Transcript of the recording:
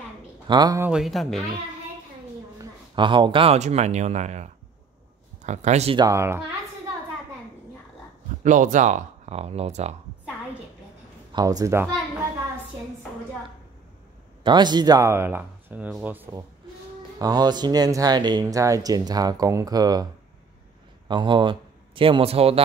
饼。好好，我去蛋饼。还有黑糖牛奶。好好，我刚好去买牛奶了。好，赶紧洗澡了啦。我要吃肉燥蛋饼好了。肉燥，好，肉燥。少一点，不要太多。好，我知道。不然你会把我咸酥就。赶快洗澡了啦，真的啰嗦。然后新店蔡琳在检查功课，然后今天有没有抽到？